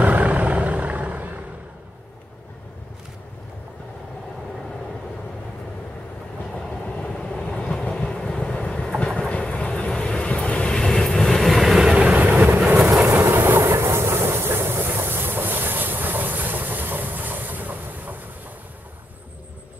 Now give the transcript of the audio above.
(no speech)